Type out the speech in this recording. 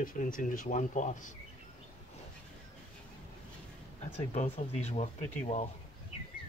Difference in just one pass. I'd say both of these work pretty well.